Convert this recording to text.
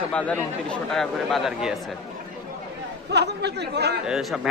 বাজার 2900 টাকা করে বাজার গিয়েছে। সব।